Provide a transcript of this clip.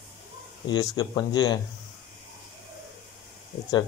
ये इसके पंजे हैं, चेक।